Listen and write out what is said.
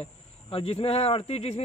और जिसमें है 38 डिसमिल।